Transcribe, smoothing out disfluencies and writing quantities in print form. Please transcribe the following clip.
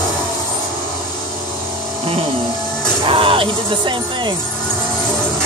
Ah, he did the same thing.